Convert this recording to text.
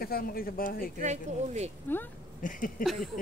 Kasama kayo sa bahay. Try ko ulit. Huh? Try ko.